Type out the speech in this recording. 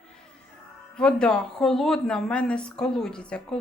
Вода холодна в мене з колодязя.